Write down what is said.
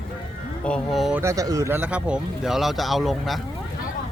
โอ้โห น่าจะอืดแล้วนะครับผม เดี๋ยวเราจะเอาลงนะ